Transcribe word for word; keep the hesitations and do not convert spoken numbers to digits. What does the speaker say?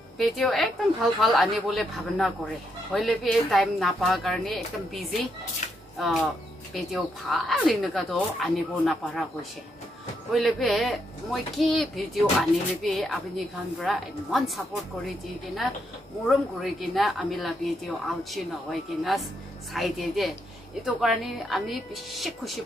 Video ekdom ভাল ভাল আনিবলৈ ভাৱনা কৰে, হ'লে বি টাইম নাপা কাৰণে একদম বিজি, ভিডিঅ' ভাল এনেকুৱাতো আনিব নাপাৰা হৈছে। হ'লে বি মই কি ভিডিঅ' আনিলে বি আপুনি খান পৰা ইমান ছাপৰ্ট কৰি দি কিনে, মৰম কৰি কিনে আমি লা ভিডিঅ' আলচি নহয় কিনে চাই দিয়ে দে। এইটো কাৰণে আমি বেছি খুচি।